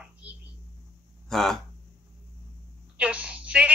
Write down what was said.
Huh? Just say.